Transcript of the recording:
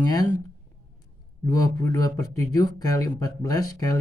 Dengan 22/7 kali 14 kali.